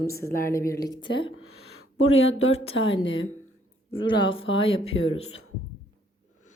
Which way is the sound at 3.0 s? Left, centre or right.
Left.